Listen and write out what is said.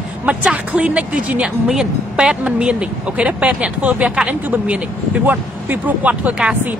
ម្ចាស់ clinic គឺជាអ្នកមានពេទ្យមិនមានទេ OK ទេពេទ្យអ្នកធ្វើវះកាត់អីគឺមិនមានទេពីព្រោះគាត់ធ្វើការស៊ី។